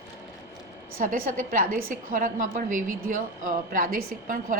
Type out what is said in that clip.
સાથે સાથે પ્રાદેશિક ખોરાકમાં પણ વૈવિધ્ય, પ્રાદેશિક પણ ખોરાક.